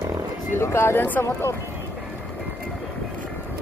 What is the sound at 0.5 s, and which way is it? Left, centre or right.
Speech, left.